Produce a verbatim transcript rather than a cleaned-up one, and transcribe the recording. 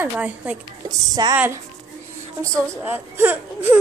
Bye. Like, it's sad. I'm so sad.